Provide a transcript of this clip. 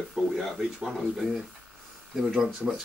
40 out of each one, I expect. Yeah. Never drunk so much.